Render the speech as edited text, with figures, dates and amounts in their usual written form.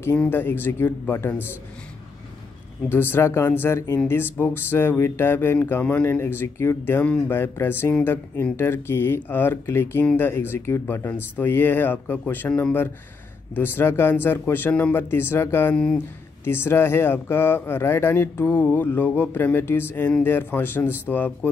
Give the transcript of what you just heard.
The execute buttons. दूसरा का answer, in this box we type in command and execute them by pressing the enter key or clicking the execute buttons. तो ये है आपका question number दूसरा का answer. Question number तीसरा है आपका write any two logo primitives and their functions. तो आपको